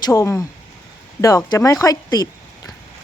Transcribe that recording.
ชม ดอกจะไม่ค่อยติด